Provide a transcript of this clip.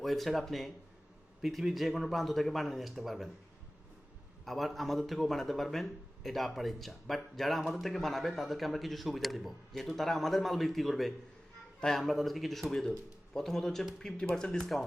Website আপনি পৃথিবীর যে কোনো প্রান্ত থেকে বানিয়ে নিয়ে আসতে পারবেন, আবার আমাদের থেকেও বানাতে পারবেন, এটা আপনার ইচ্ছা। বাট যারা আমাদের থেকে বানাবে তাদেরকে আমরা কিছু সুবিধা দিব, যেহেতু তারা আমাদের মাল বিক্রি করবে তাই আমরা তাদেরকে কিছু সুবিধা দেবো। প্রথমত হচ্ছে 50% ডিসকাউন্ট।